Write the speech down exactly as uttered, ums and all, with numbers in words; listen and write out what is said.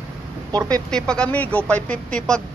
four fifty pag Amigo, five fifty pag